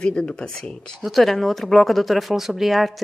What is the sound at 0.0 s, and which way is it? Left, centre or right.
Speech, centre.